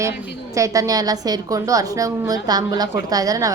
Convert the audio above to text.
ಚೈತನ್ಯ ಎಲ್ಲ ಸೇರಿಕೊಂಡು ಅರ್ಶಿನ ಕುಂಕುಮ ತಾಂಬೂಲ ಕೊಡ್ತಾ ಇದ್ದಾರೆ. ನಾವು.